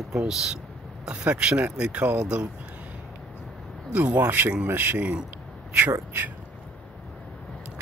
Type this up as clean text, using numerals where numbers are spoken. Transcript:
Locals affectionately call the washing machine church.